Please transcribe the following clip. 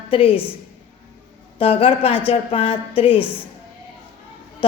30, તગડ પાછળ 35.